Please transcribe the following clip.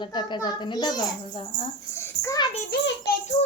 टाकायला जाते आणि डबा जा. गाडी देते.